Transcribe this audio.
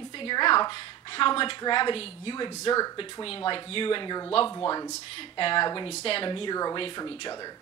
Figure out how much gravity you exert between like you and your loved ones when you stand a meter away from each other.